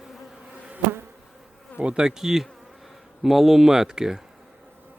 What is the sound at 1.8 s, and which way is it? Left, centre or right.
Speech, centre.